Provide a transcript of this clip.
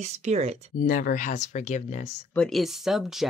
Spirit never has forgiveness, but is subject.